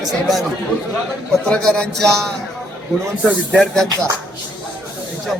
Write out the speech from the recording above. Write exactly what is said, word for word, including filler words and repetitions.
संघाने पत्रकारांच्या गुणवंत विद्यार्थ्यांचा त्यांच्या.